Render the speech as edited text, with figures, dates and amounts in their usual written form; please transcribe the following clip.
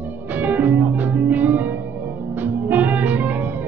(no speech)